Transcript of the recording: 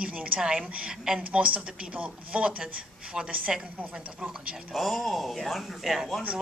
Evening time, and most of the people voted for the second movement of Bruch Concerto. Oh, wonderful, wonderful.